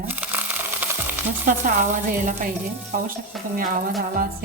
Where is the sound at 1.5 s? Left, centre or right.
Right.